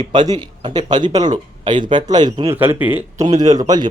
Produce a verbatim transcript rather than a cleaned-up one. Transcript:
పది అంటే పది పిల్లలు, ఐదు పెట్టలు ఐదు పుంజులు కలిపి తొమ్మిది వేల రూపాయలు.